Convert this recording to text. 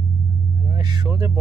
É show de bola.